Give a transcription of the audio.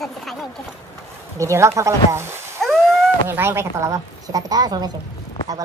Video lok thang pani ka. Bai bai kha tola bo. Sita pita song bai se.